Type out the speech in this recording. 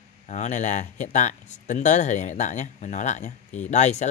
Đó, này là hiện tại, tính tới thời điểm hiện tại nhé, mình nói lại nhé. Thì đây sẽ.